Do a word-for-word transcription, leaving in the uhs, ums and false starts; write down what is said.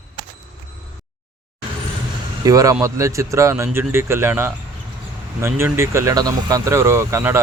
ಇವರ ಮೊದಲನೇ ಚಿತ್ರ ನಂಜುಂಡಿ ಕಲ್ಯಾಣ. ನಂಜುಂಡಿ ಕಲ್ಯಾಣದ ಮುಖಾಂತರ ಇವರು ಕನ್ನಡ.